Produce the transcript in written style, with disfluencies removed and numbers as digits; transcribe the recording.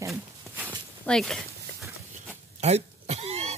Like, I.